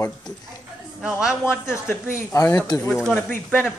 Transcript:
No, I want this to be. I'm interviewing you. It's going to be beneficial.